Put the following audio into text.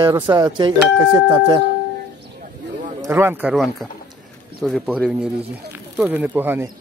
Роса, цей касетна, це руанка. Теж по гривні різні. Теж непоганий.